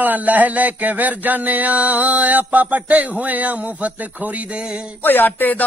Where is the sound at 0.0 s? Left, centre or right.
Right.